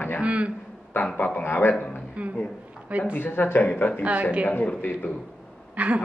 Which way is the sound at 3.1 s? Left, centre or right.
Left.